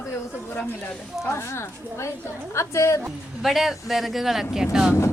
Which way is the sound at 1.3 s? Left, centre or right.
Left.